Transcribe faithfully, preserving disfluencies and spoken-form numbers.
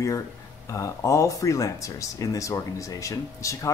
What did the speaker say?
We are uh, all freelancers in this organization. The Chicago